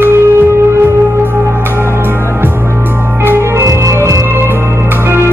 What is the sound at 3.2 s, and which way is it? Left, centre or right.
Organ, right.